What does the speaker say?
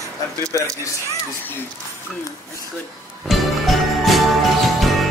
And prepare this tea. It's good.